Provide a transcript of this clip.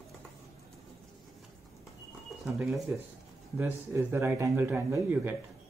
Something like this. This is the right angle triangle you get.